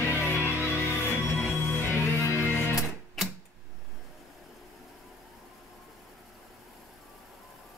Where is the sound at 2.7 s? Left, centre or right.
Centre.